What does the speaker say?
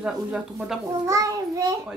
Os da Turma da Mônica. Olha.